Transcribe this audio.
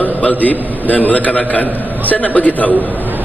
Baldeep dan rakan-rakan, saya nak bagi tahu.